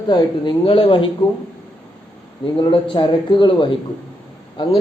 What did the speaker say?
ആയിട്ട് നിങ്ങളെ വഹിക്കും, നിങ്ങളുടെ ചരക്കുകൾ വഹിക്കും. അങ്ങനെ.